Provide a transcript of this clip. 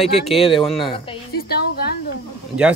Hay que quede una. Se está ahogando. Ya.